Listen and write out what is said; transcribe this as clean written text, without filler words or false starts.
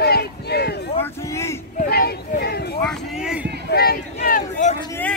Fake news! RTE! Fake news! RTE! Fake news! RTE!